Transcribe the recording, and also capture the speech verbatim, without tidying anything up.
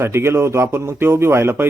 गेलो होतो आपण, मग ते बी व्हायला पाहिजे.